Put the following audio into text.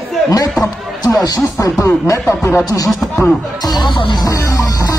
Mets température juste un peu, mets température juste un peu. On va s'amuser.